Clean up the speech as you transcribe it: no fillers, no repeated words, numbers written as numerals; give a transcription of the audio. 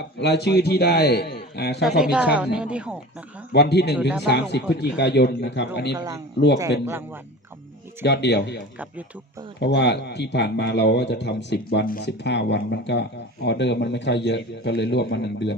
รายชื่อที่ได้ค่าคอมมิชชั่น วันที่ 6นะคะ วันที่1ถึง30พฤศจิกายนนะครับ อันนี้รวบเป็น แจกรางวัลคอมมิชชั่น ยอดเดียว กับยูทูบเบอร์ เพราะว่าที่ผ่านมาเราก็จะทำ10 วัน 15 วัน มันก็ออเดอร์มันไม่ค่อยเยอะ ก็เลยรวบมา1 เดือน